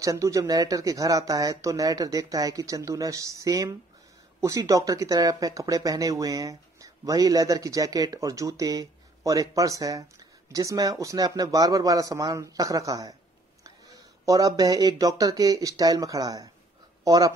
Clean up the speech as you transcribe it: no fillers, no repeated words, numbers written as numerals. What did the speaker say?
चंदू जब नैरेटर के घर आता है तो नैरेटर देखता है कि चंदू ने सेम उसी डॉक्टर की तरह कपड़े पहने हुए हैं, वही लेदर की जैकेट और जूते और एक पर्स है जिसमें उसने अपने बार्बर वाला सामान रख रखा है और अब वह एक डॉक्टर के स्टाइल में खड़ा है और।